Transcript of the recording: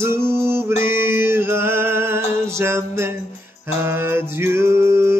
Oubliera jamais. Adieu.